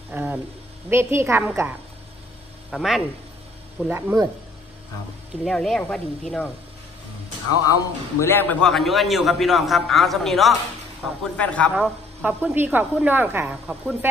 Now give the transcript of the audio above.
เวทีค่ำกะประมาณพุ้นละมืด ครับ กินแล้วแลงพอดีพี่น้อง เอา มื้อแลงไปพ้อกันอยู่งานงิ้วครับพี่น้องครับ เอาส่ำนี้เนาะ ขอบคุณแฟนคลับ เอา ขอบคุณพี่ขอบคุณน้องค่ะ ขอบคุณแฟ